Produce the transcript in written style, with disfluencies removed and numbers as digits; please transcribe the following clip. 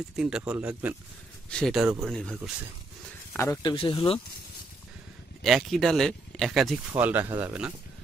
তিনটা ফল রাখবেন সেটার উপরে নির্ভর করছে। আরও একটা বিষয় হলো, একই ডালে একাধিক ফল রাখা যাবে না।